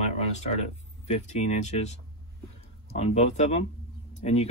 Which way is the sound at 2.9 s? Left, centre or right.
Centre.